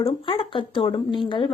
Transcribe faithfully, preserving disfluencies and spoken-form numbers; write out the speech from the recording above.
அடக்கத்தோடும் நீங்கள்.